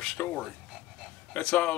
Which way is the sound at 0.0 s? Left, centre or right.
Left.